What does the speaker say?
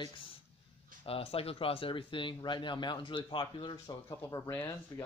Bikes, cyclocross, everything. Right now, mountain's really popular, so a couple of our brands. We got